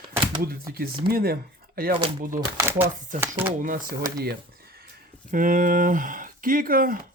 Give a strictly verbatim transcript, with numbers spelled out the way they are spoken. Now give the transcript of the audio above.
Будуть якісь зміни, а я вам буду хвастатися, що у нас сьогодні є. Е, кілька.